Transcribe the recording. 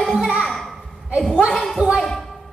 มึงก็ได้ ไอ้ผัวแห่งซวย